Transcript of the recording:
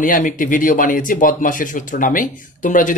নিয়ে আমি একটি ভিডিও বানিয়েছি বদমাসের সূত্র নামে। তোমরা যদি